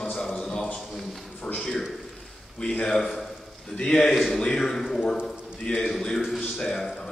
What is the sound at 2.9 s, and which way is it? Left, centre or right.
A man's voice, centre.